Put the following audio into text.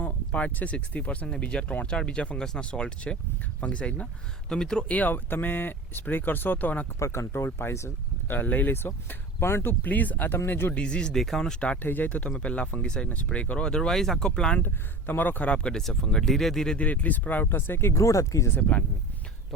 Part છે 60% ને બીજા ત્રણ ચાર બીજા ફંગસના સોલ્ટ છે ફંગીસાઇડના. તો મિત્રો, એ તમે સ્પ્રે કરશો તો આના પર કંટ્રોલ પાઈસ લઈ લેશો. પરંતુ પ્લીઝ, આ તમને જો ડિઝીઝ દેખાવાનો સ્ટાર્ટ થઈ જાય તો તમે પહેલાં ફંગીસાઇડને સ્પ્રે કરો, અધરવાઇઝ આખો પ્લાન્ટ તમારો ખરાબ કરી દેશે ફંગસ. ધીરે ધીરે ધીરે એટલી સ્પ્રાઉટ થશે કે ગ્રોથ અટકી જશે પ્લાન્ટની. તો.